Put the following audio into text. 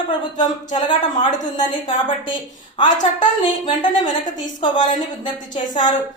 ప్రభుత్వం చెలగాట మాడుతుందని, కాబట్టి ఆ చట్టాన్ని వెంటనే వెనక్కి తీసుకోవాలని విజ్ఞప్తి చేశారు.